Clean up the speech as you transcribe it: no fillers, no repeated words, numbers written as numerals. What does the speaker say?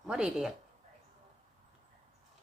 บ่ได้แดด